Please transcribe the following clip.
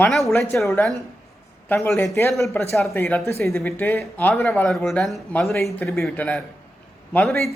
மன உளைச்சலுடன் தங்களுடைய தேர்தல் பிரச்சாரத்தை ரத்து செய்துவிட்டு ஆதரவாளர்களுடன் மதுரை திரும்பிவிட்டனர். மதுரை.